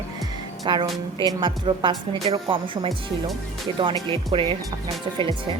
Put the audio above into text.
কারণ ট্রেন মাত্র 5 মিনিটেরও কম সময় ছিল, কিন্তু অনেক লেট করে আপনার হচ্ছে ফেলেছে।